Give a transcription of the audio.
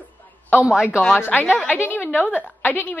Oh my gosh. I didn't even know that. I didn't even